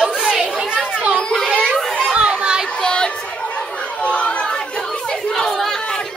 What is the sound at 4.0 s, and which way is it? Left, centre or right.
Chatter, left.